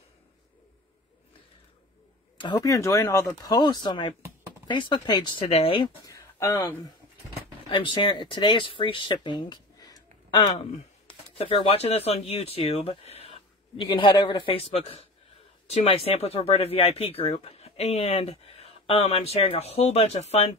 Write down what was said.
I hope you're enjoying all the posts on my Facebook page today. I'm sharing, today is free shipping. So if you're watching this on YouTube, you can head over to Facebook to my Stamp with Roberta VIP group. And I'm sharing a whole bunch of fun